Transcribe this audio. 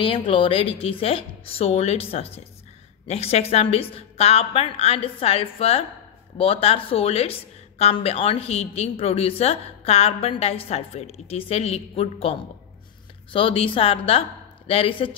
Chloride, it is a solid substance. Next example is carbon and sulfur, both are solids, on heating produce a carbon disulfide. It is a liquid compound. So these are the, there is a